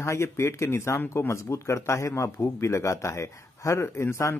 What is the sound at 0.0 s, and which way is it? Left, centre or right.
Speech, left.